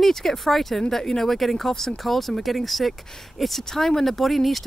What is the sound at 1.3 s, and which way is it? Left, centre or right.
Speech, centre.